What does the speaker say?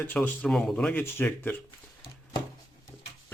Çalıştırma moduna geçecektir.